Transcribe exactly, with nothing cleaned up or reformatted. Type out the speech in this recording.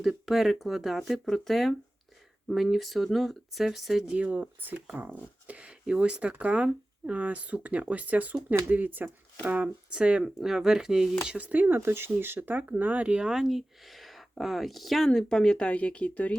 Перекладати, проте мені все одно це все діло цікаво. І ось така сукня. Ось ця сукня, дивіться, це верхня її частина, точніше, так, на Ріані. Я не пам'ятаю, який то.